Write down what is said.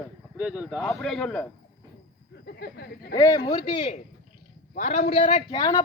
அப்படியே சொல்லிட்டா? அப்படியே சொல்லு. ஏய் மூர்த்தி, வர முடியாதா கேன.